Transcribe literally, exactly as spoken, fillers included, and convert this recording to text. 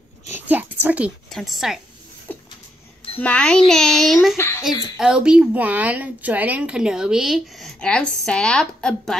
Yeah, it's working. Time to start. My name is Obi-Wan Jordan Kenobi, and I've set up a bunch.